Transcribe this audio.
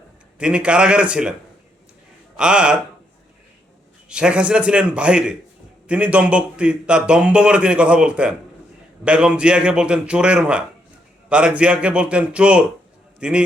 তিনি কারাগারে ছিলেন, আর শেখ হাসিনা ছিলেন বাইরে। তিনি দম্ভোক্তি, তার দম্ভ ভরে তিনি কথা বলতেন। বেগম জিয়াকে বলতেন চোরের মা, তারেক জিয়াকে বলতেন চোর। তিনি।